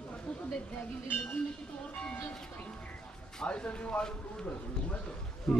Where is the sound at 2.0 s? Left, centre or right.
Left.